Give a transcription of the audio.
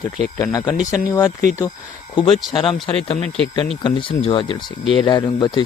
તો ટ્રેક્ટરના કન્ડિશનની વાત કરીએ તો ખૂબ જ સારામાં સારી તમને ટ્રેક્ટરની કન્ડિશન જોવા જડશે. ગેર, રંગ બધું.